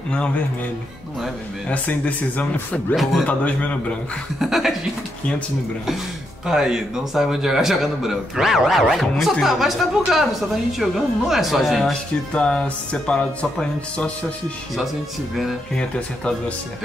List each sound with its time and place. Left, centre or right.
1.7 s speech: left
3.0 s a man's voice: centre
3.3 s speech: left
4.4 s a man's voice: centre
6.4 s a man's voice: centre
12.3 s speech: centre
15.7 s speech: centre